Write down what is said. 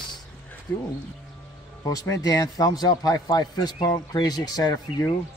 Doing. Postman Dan, thumbs up, high five, fist pump, crazy excited for you.